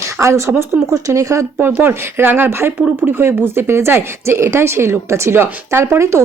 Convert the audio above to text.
আর সমস্ত মুখোশ টেনে ফেলার পর রাঙার ভাই পুরোপুরিভাবে বুঝতে পেরে যায় যে এটাই সেই লোকটা ছিল। তারপরে তো।